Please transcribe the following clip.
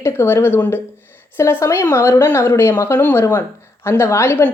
வீட்டுக்கு வருவது உண்டு. சில சமயம் அவருடன் அவருடைய மகனும் வருவான். அந்த வாலிபன்.